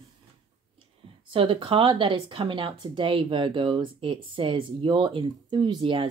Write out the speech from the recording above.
So the card that is coming out today, Virgos, it says your enthusiasm.